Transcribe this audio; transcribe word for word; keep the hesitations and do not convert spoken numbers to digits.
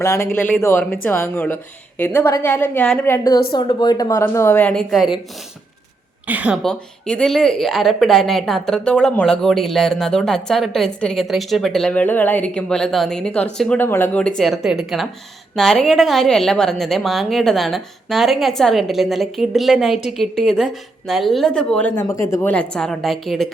നമ്മളാണെങ്കിലല്ലേ ഇത് ഓർമ്മിച്ച് വാങ്ങുള്ളൂ എന്ന് പറഞ്ഞാലും ഞാനും രണ്ട് ദിവസം കൊണ്ട് പോയിട്ട് മറന്നു പോവുകയാണ് ഈ കാര്യം. അപ്പോൾ ഇതിൽ അരപ്പിടാനായിട്ട് അത്രത്തോളം മുളക് പൊടി ഇല്ലായിരുന്നു. അതുകൊണ്ട് അച്ചാറിട്ട് വെച്ചിട്ട് എനിക്ക് അത്ര ഇഷ്ടപ്പെട്ടില്ല. വെളുവെളായിരിക്കും പോലെ തോന്നി. ഇനി കുറച്ചും കൂടെ മുളക് പൊടി ചേർത്ത് എടുക്കണം. നാരങ്ങയുടെ കാര്യമല്ല പറഞ്ഞത്, മാങ്ങയുടേതാണ്. നാരങ്ങ അച്ചാർ കണ്ടില്ലേ, നല്ല കിടിലനായിട്ട് കിട്ടിയത്. നല്ലതുപോലെ നമുക്ക് ഇതുപോലെ അച്ചാറുണ്ടാക്കിയെടുക്കാം.